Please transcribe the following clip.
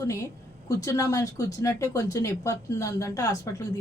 కూర్చున్న మనిషి కూర్చున్నట్టే కొంచెం నొప్పి వస్తుంది అందంటే హాస్పిటల్కి.